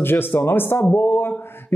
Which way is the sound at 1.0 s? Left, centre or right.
Left.